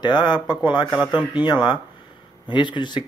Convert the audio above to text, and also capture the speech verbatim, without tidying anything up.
Até pra colar aquela tampinha lá. Risco de se